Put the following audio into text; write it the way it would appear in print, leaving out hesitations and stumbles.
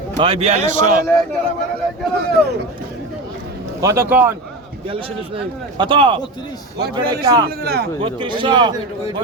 ভাই 4200। কতক্ষণ? কত? 3200।